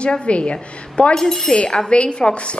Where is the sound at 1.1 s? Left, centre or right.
Centre.